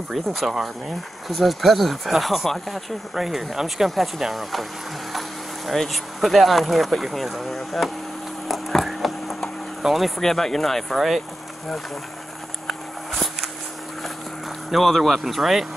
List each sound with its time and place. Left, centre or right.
0.1 s speech: centre
5.7 s speech: centre
8.5 s a sound: centre
9.8 s speech: centre
14.7 s speech: centre